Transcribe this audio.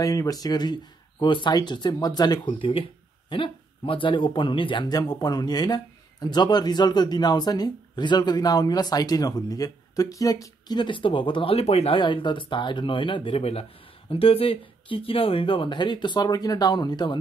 युनिभर्सिटीको साइटहरू चाहिँ मजाले खुल्थ्यो कि होइन, मजाले ओपन हुने, झ्यामझ्याम ओपन हुने होइन। अनि जब रिजल्टको दिन आउँछ नि, रिजल्टको दिन आउने बेला साइटै नखुल्ने के। त्यो किन किन त्यस्तो भएको त? अलि पहिला है, अहिले त त्यस्तो I don't know होइन, धेरै पहिला। अनि त्यो चाहिँ किन हुने त भन्दाखेरि, त्यो सर्भर किन डाउन हुने त?